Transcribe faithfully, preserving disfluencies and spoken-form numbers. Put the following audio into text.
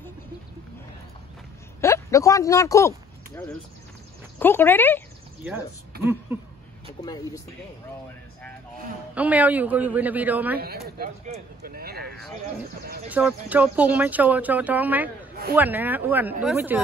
เอ๊ะ The corn is not cooked. Yeah, it is. Cook already? Yes. Uncle Matt, eat us the game. น้องแมวอยู่ก็อยู่ในวิดีโอไหมโชว์โชว์พุงไหมโชว์โชว์ท้องไหมอ้วนนะฮะอ้วนดูไม่จืด.